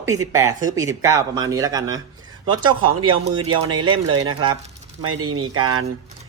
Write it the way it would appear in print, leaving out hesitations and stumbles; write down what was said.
ปี 18 ซื้อปี 19 ประมาณนี้แล้วกันนะ รถเจ้าของเดียวมือเดียวในเล่มเลยนะครับ ไม่ได้มีการ